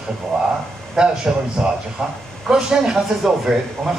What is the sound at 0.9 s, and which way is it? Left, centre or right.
Speech, centre.